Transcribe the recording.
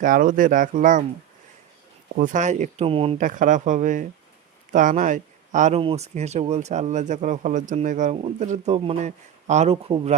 গারদে রাখলাম, কোথায় একটু মনটা খারাপ হবে তা নয়, আরও মুচকি হেসে বলছে আল্লাহ যা করে ভালোর জন্যই করে। ওদের তো মানে আরও খুব।